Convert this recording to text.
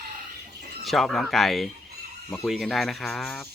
ชอบน้องไก่ มาคุยกันได้นะครับ